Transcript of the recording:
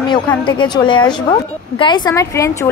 আমি ওখান থেকে চলে আসবো। গাইস, আমার ট্রেন চলে